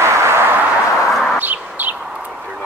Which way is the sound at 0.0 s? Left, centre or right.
Right.